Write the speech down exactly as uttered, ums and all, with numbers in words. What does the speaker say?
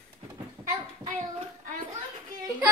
I, I, I like it.